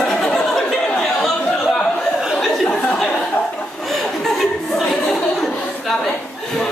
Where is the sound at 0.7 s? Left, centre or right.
Centre.